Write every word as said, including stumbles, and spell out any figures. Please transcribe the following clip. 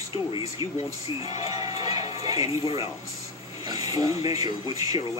Stories you won't see anywhere else. Full Measure with Cheryl.